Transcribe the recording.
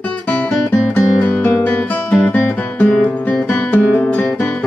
(no speech)